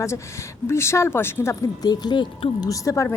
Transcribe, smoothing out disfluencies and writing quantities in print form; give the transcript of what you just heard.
আছে, বিশাল পয়সা, কিন্তু আপনি দেখলে একটু বুঝতে পারবেন।